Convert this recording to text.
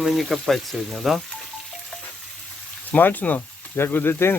Мені капець сьогодні, да? Смачно? Як у дитинстві?